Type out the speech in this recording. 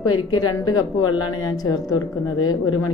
അരിക്ക് 2 കപ്പ് വെള്ളമാണ് ഞാൻ ചേർത്ത് കൊടുക്കുന്നത്. 1 മണിക്കൂർ.